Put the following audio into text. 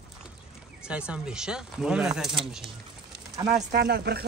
85 ha? Muomala 85. Hammasi standart bir xil.